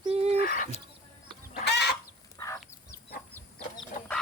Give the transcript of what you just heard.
Beep.